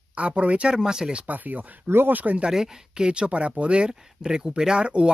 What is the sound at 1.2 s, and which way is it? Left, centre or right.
Speech, right.